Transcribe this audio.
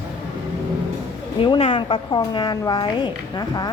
นิ้วนางประคองงานไว้นะคะ